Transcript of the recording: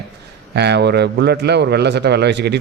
ஒரு புல்லட்டில் ஒரு வெள்ளை சட்டை வெள்ளை வச்சு கட்டி.